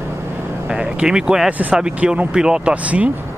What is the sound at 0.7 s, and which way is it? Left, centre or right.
Speech, centre.